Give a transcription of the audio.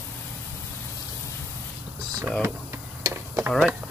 So, all right.